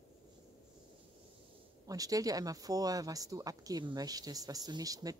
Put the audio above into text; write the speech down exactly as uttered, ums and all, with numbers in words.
Und stell dir einmal vor, was du abgeben möchtest, was du nicht mit